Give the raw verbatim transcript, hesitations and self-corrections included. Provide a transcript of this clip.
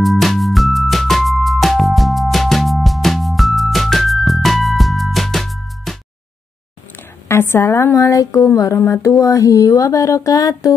Assalamualaikum warahmatullahi wabarakatuh.